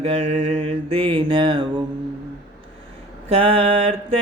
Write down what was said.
ദിനവും.